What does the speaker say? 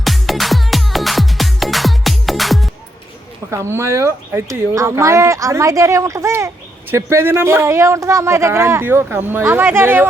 ఒక అమ్మాయో అయితే ఎవరో ఒక అమ్మాయి దగ్గర ఏముంటది? చెప్పేది ఏముంటది అమ్మాయి దగ్గర? ఆంటీయో ఒక అమ్మాయి అమ్మాయి దగ్గర.